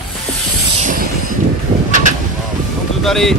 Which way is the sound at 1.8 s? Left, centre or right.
Right.